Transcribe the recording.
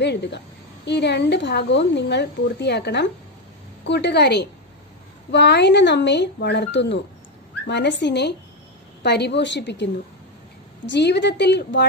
എഴുതുക. ഈ രണ്ട് ഭാഗവും നിങ്ങൾ പൂർത്തിയാക്കണം. കൂട്ടുകാരെ, വായന നമ്മെ വളർത്തുന്നു, മനസ്സിനെ പരിപോഷിപ്പിക്കുന്നു. ജീവിതത്തിൽ.